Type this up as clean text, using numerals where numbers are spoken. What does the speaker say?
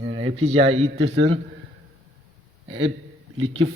LPGI 이 뜻은.